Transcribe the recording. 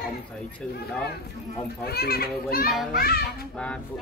អ៊ំស្រីឈឺម្ដងអ៊ំប្រុសជួយមើលវិញទៅបាទ។